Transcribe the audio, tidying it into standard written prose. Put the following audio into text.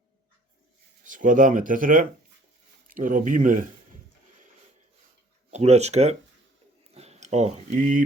Składamy tetrę, robimy kuleczkę. O, i